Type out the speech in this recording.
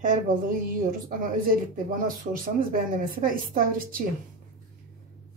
Her balığı yiyoruz ama özellikle bana sorsanız ben de mesela istavritçiyim.